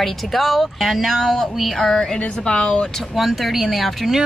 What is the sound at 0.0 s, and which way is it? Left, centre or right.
Speech, centre.